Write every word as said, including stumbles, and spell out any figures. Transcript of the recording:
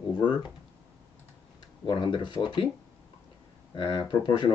Over one hundred forty. Uh, proportion.